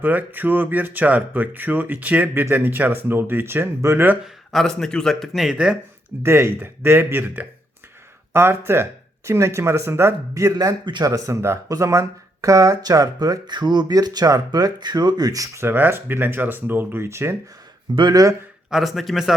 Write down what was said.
Q1 çarpı Q2 1 ile 2 arasında olduğu için bölü arasındaki uzaklık neydi? D idi. D1'di. Artı kimle kim arasında? 1 ile 3 arasında. O zaman K çarpı Q1 çarpı Q3 bu sefer 1 ile 3 arasında olduğu için bölü arasındaki mesafe.